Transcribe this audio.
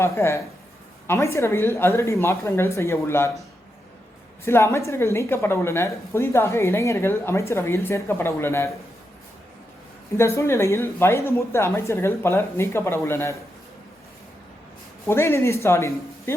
அமைச்சரவையில் அதிரடி மாற்றங்கள் செய்ய உள்ளார். சில அமைச்சர்கள் நீக்கப்பட உள்ளனர். புதிதாக இளைஞர்கள் அமைச்சரவையில் சேர்க்கப்பட உள்ளனர். இந்த சூழ்நிலையில் வயது மூத்த அமைச்சர்கள் பலர் நீக்கப்பட உள்ளனர். உதயநிதி ஸ்டாலின்.